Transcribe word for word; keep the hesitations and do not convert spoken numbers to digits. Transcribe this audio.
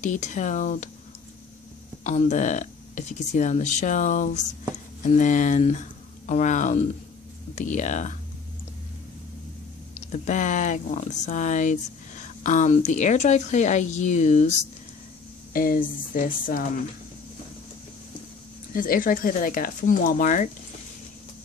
Detailed on the, if you can see that on the shelves, and then around the uh, the bag, along the sides. Um, the air dry clay I used is this um, this air dry clay that I got from Walmart.